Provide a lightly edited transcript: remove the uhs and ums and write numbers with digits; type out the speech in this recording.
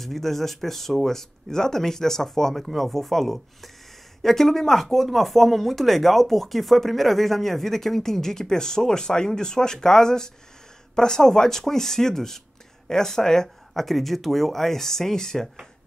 Vidas das pessoas. Exatamente dessa forma que meu avô falou. E aquilo me marcou de uma forma muito legal, porque foi a primeira vez na minha vida que eu entendi que pessoas saíam de suas casas para salvar desconhecidos. Essa é, acredito eu, a essência.